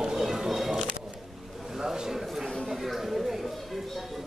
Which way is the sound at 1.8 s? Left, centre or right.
Centre.